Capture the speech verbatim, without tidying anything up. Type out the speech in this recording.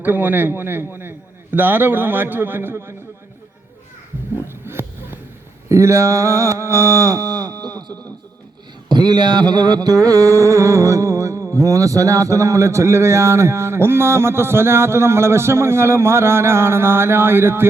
മോനെ, ഇതാരാ ഇവിടുന്ന് മാറ്റി വെക്കുന്നത്? ഇലാ ഇലാ ഹദറത്തു. മൂന്ന് സ്വലാത്ത് നമ്മൾ ചൊല്ലുകയാണ്. ഒന്നാമത്തെ സ്വലാത്ത് നമ്മളെ വിഷമങ്ങൾ മാറാനാണ്. നാലായിരത്തി.